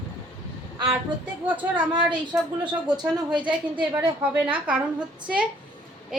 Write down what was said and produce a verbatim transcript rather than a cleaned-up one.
আর প্রত্যেক বছর আমার এইসবগুলো সব গোছানো হয়ে যায়, কিন্তু এবারে হবে না। কারণ হচ্ছে।